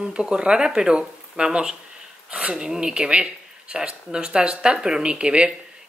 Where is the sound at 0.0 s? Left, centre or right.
Centre.